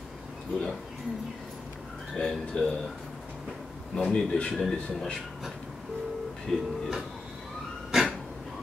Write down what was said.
Good, huh? And normally there shouldn't be so much pain here.